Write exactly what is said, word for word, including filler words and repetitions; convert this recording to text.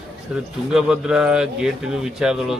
ಸರಿ, ತುಂಗಭದ್ರಾ ಗೇಟಿನ ವಿಚಾರದೊಳಗೆ.